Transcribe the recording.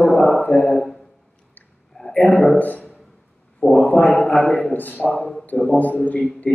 About the efforts for applying RBF and SPARQL to ontology.